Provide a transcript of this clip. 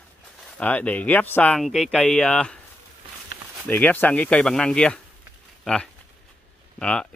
Đấy, để ghép sang cái cây, bằng năng kia. Đây. Đó.